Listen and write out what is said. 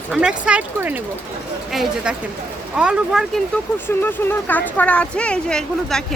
আমরা এক সাইড করে নেব। এই যে দেখেন, অল ওভার কিন্তু খুব সুন্দর সুন্দর কাজ করা আছে। এই যে এগুলো দেখেন।